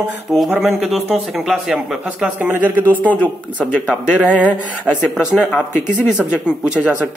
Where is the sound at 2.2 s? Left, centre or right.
Right.